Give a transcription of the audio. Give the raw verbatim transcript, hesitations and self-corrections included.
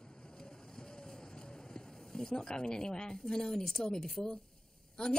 He's not going anywhere. I know, and he's told me before. I'm